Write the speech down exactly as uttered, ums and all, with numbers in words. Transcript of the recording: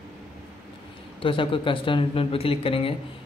तो आपको custom ringtone पर क्लिक करेंगे।